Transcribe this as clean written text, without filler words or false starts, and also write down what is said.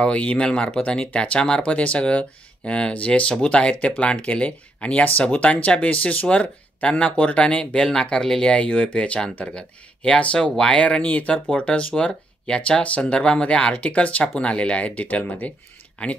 ईमेलमार्फत आणि त्याच्यामार्फत हे सगळं जे सबूत आहेत ते प्लांट केले आणि या सबुतांच्या बेसिसवर त्यांना कोर्टाने बेल नाकारलेली आहे UAPAच्या अंतर्गत. हे असं वायर आणि इतर पोर्टल्सवर याच्या संदर्भामध्ये आर्टिकल्स छापून आलेले आहेत डिटेलमध्ये आणि.